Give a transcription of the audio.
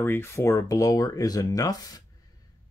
For a blower is enough.